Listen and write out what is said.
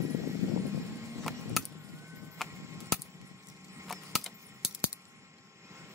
(no speech)